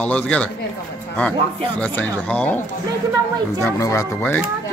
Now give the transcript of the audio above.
All those together. All right, so that's Angel Hall. Move that one over out the way.